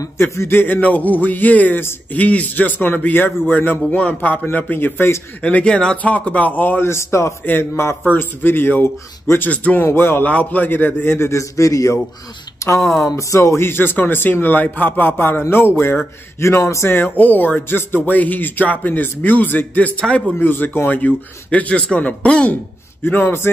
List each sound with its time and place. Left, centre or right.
0.5 s speech: left
0.7 s a man's voice: left
5.4 s a man's voice: left
6.8 s speech: left
8.1 s speech: left
10.2 s speech: left
16.4 s speech: left
16.9 s speech: left
20.0 s a man's voice: centre
20.3 s a man's voice: left
23.0 s speech: left